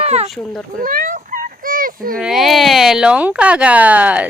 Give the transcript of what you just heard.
খুব সুন্দর করে। হ্যাঁ, লঙ্কা গাছ।